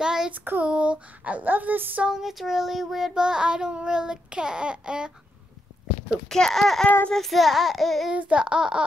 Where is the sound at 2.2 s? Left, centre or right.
Centre.